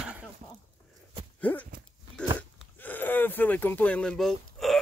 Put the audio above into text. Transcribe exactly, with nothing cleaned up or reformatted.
Don't fall. I feel like I'm playing limbo.